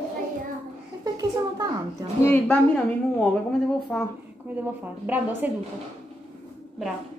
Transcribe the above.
E perché sono tante, amore. Il bambino mi muove, come devo fare? Come devo fare? Brando, seduto. Bravo.